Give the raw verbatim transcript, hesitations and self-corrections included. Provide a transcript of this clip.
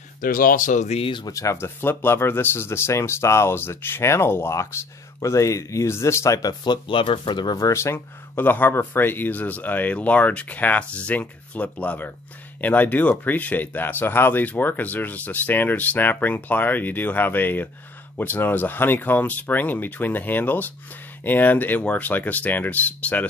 There's also these which have the flip lever. This is the same style as the Channellocks, where they use this type of flip lever for the reversing, where the Harbor Freight uses a large cast zinc flip lever. And I do appreciate that. So how these work is there's just a standard snap ring plier. You do have a what's known as a honeycomb spring in between the handles, and it works like a standard set of